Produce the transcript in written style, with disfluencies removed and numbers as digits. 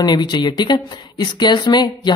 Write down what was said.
होने भी चाहिए, ठीक है। स्केल्स में।